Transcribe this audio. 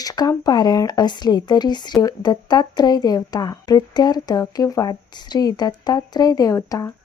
निष्काम पारायण असले तरी श्री दत्तात्रय देवता प्रित्यर्थ किंवा श्री दत्तात्रय देवता.